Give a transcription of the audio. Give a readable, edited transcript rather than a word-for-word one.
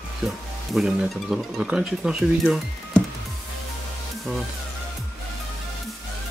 Все, будем на этом заканчивать наше видео. Вот.